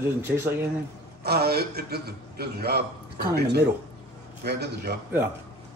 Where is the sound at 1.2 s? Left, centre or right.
Right.